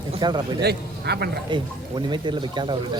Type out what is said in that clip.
கேள்றா போயிட்டு. நான் பண்றேன். ஏய், ஒண்ணுமே தெரியல, போய் கேள்றா அவர்கிட்ட.